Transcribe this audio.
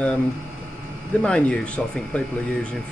The main use I think people are using